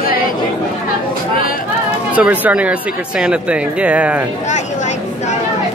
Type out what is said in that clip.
So we're starting our Secret Santa thing, yeah. Thought you liked.